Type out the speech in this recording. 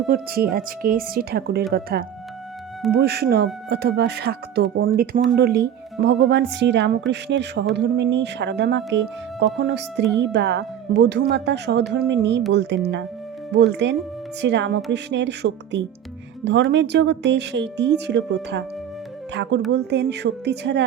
করছি আজকে শ্রী ঠাকুরের কথা। বৈষ্ণব অথবা শাক্ত পণ্ডিতমণ্ডলী ভগবান শ্রী রামকৃষ্ণের সহধর্মিণী সারদা মাকে কখনো স্ত্রী বা বধূমাতা সহধর্মিণী বলতেন না, বলতেন শ্রী রামকৃষ্ণের শক্তি। ধর্মের জগতে সেইটিই ছিল প্রথা। ঠাকুর বলতেন, শক্তি ছাড়া